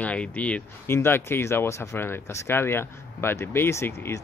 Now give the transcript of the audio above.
I did. In that case, that was a friend Cascadia, but the basic is